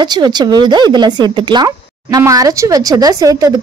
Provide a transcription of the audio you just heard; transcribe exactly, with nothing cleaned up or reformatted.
அரைச்சி வச்ச விழுதை இதில் சேர்த்துக்கலாம். நம்ம அரைச்சி வச்சதை சேர்த்ததுக்கு.